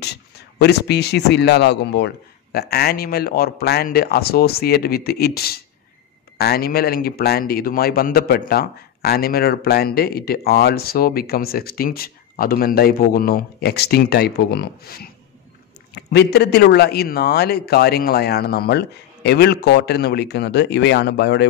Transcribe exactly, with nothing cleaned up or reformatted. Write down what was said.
ഒരു species ഇല്ലാതാകുമ്പോൾ the animal or plant associate with it, animal അല്ലെങ്കിൽ plant, ഇതുമായി ബന്ധപ്പെട്ട animal or plant, it also becomes extinct. അതും എന്തായി പോകുന്നു? എക്സ്റ്റിങ്ക്റ്റ് ആയി പോകുന്നു. അപ്പോൾ ഇത്തരത്തിലുള്ള ഈ നാല് കാര്യങ്ങളെയാണ് നമ്മൾ എവിൾ ക്വാർട്ടറ്റ് എന്ന് വിളിക്കുന്നത്. ഇവയാണ് ബയോഡൈ.